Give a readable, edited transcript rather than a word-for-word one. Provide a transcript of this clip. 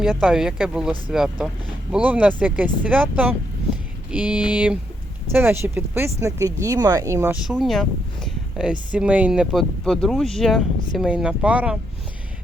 Пам'ятаю, яке було свято. Було в нас якесь свято, і це наші підписники Діма і Машуня, сімейне подружжя, сімейна пара.